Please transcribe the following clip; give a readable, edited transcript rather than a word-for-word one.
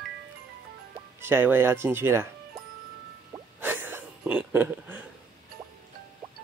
下一位要进去了。